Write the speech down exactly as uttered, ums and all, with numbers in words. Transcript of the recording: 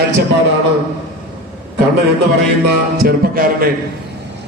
കാഴ്ചപ്പാടാണ് കണ്ണൻ എന്ന് പറയുന്ന ചെറുപ്പക്കാരനെ.